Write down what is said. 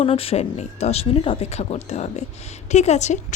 কোনো ট্রেন নেই, 10 মিনিট অপেক্ষা করতে হবে। ঠিক আছে।